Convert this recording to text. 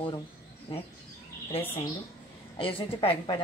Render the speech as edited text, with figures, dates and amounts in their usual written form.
Foram, né, crescendo. Aí a gente pega um pedaço.